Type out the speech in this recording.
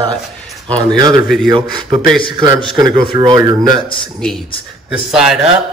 On the other video, but basically I'm just going to go through all your nuts needs. This side up.